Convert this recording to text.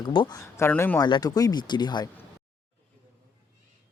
রাখবো, কারণ ওই ময়লাটুকুই বিক্রি হয়।